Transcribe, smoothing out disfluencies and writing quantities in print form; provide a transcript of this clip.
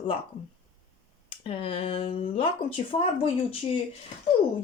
Лаком. Лаком чи фарбою, чи, ну,